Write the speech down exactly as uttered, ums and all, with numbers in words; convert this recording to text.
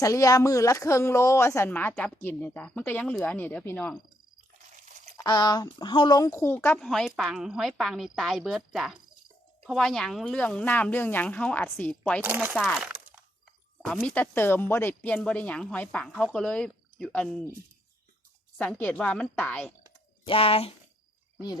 เฉลี่ยมือละครึ่งโลว่าสันหมาจับกินเนี่ยจ้ะมันก็ยังเหลือเนี่ยเดี๋ยวพี่น้อง เอ่อเฮาลงคูกับหอยปังหอยปังนี่ตายเบิดจ้ะ เพราะว่าหยังเรื่องน้ำเรื่องหยังเฮาอาจสิปล่อยธรรมชาติ เอามีแต่เติมบ่ได้เปลี่ยนบ่ได้หยังหอยปังเขาก็เลยอยู่อัน สังเกตว่ามันตาย ยาย นี่